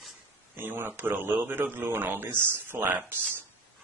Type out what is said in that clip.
And you want to put a little bit of glue on all these flaps.